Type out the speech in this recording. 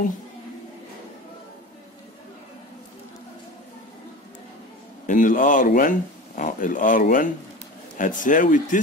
ان ال R 1 هتساوي.